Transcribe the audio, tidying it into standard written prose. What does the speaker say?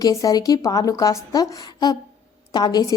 ఉడికేసరికి పాలు కాస్త తాగేసి.